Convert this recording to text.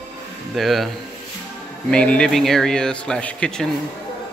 The main living area slash kitchen.